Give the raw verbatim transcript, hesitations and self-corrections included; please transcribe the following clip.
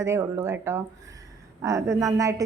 ഉള്ളൂ കേട്ടോ. അത് നന്നായിട്ട്.